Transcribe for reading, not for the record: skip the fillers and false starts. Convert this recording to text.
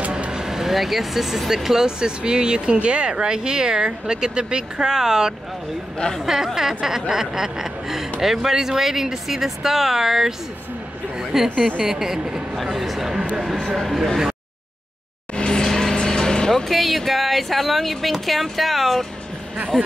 And I guess this is the closest view you can get right here. Look at the big crowd. Everybody's waiting to see the stars. Okay, you guys, how long you been camped out?